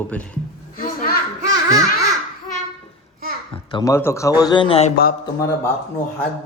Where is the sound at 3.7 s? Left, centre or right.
Centre.